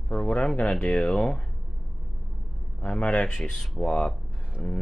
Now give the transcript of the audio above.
For what I'm gonna do, I might actually swap.